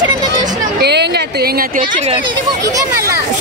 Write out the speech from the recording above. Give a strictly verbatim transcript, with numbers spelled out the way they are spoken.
ఏం కాదు ఏం కాదు వచ్చారు కదా. ఇదే మళ్ళా.